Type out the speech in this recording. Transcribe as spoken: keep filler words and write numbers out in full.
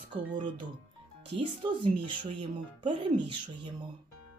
Сковороду. Тісто змішуємо, перемішуємо.